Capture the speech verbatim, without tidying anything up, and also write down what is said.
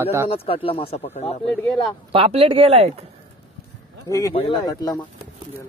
पहिल्यांदाच काटला मासा पकडला. गेला. पापलेट गेला एक. पहिला काटला मा- गेला.